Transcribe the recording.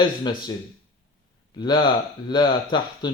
Ezmesin. La.